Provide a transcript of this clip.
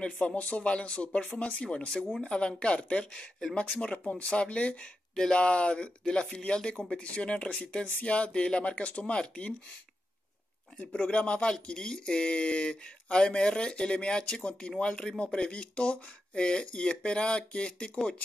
El famoso Balance of Performance. Y bueno, según Adam Carter, el máximo responsable de la filial de competición en resistencia de la marca Aston Martin, el programa Valkyrie AMR LMH continúa al ritmo previsto y espera que este coche